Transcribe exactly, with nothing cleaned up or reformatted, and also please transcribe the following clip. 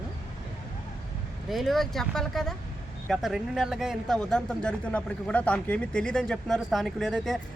రైల్వేకి చెప్పాలి కదా. గత రెండు నెలలుగా ఇంత ఉదంతం జరుగుతున్నప్పటికీ కూడా తమకేమీ తెలియదని చెప్తున్నారు స్థానికులు. ఏదైతే.